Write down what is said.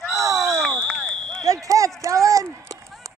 Oh! Good catch, Kellen!